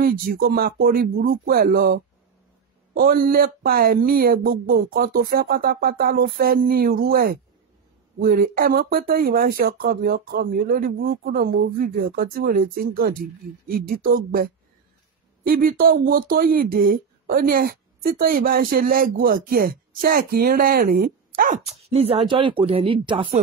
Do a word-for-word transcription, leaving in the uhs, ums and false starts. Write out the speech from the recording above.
Dáríjì kó máa kórí burúkú ẹ̀ lọ. Ó ń lépa ẹ̀mí ẹ, gbogbo nǹkan tó fẹ́ pátápátá ló fẹ́ ní irú ẹ̀. Wèrè ẹ mọ̀ pé Tóyìn máa ń ṣe ọkọ mi, ọkọ mi olórí burúkú náà. Mo fídíò ẹ̀kan tí wèrè ti ń gàn ìdí tó gbẹ ibi tó wo Tóyìn dé. Ó ní ẹ tí Tóyìn bá ń ṣe legwork ẹ̀ ṣẹ́ẹ̀kì ń rẹ́rìn-ín. Lizzy Anjorin kò dẹ̀ ní dá fún ẹ.